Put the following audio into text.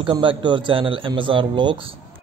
Welcome back to our channel MSR Vlogs.